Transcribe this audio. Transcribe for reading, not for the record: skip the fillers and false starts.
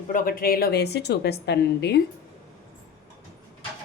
ఇప్పుడు ఒక ట్రేలో వేసి చూపిస్తానండి.